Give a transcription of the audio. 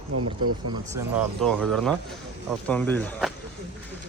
Номер телефону, ціна договірна. Автомобіль.